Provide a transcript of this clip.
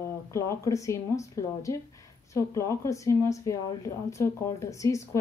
Clocked CMOS logic. So clocked CMOS we also called C square.